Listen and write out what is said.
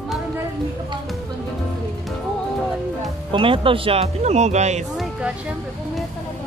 Marinel, hindi ka pa content sa sarili mo. Oo. Pumayat daw siya. Tingnan mo, guys. Oh my God, syempre, pumayat talaga.